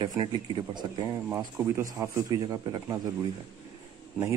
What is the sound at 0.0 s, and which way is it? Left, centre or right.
Speech, centre.